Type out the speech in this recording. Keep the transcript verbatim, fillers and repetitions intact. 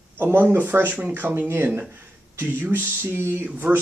Among the freshmen coming in, do you see